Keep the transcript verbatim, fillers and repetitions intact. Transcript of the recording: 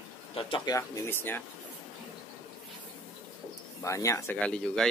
Cocok ya mimisnya. Banyak sekali juga.